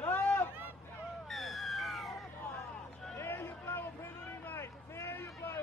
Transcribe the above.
Now you blow a penalty, mate. Now you blow.